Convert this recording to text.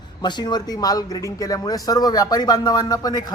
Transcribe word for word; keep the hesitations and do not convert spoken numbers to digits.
मशीनवरती माल ग्रेडिंग केल्यामुळे सर्व व्यापारी बांधवांना पण एक.